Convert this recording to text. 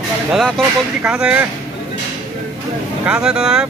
दादा थोड़ा बोल दीजिए, कहाँ से है, कहाँ से है दादा?